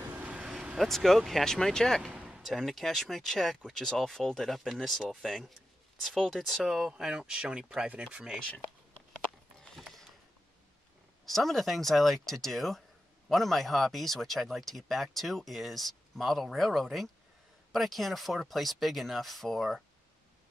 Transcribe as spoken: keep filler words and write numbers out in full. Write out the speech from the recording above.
Let's go cash my check. Time to cash my check, which is all folded up in this little thing. It's folded so I don't show any private information. Some of the things I like to do, one of my hobbies, which I'd like to get back to, is model railroading, but I can't afford a place big enough for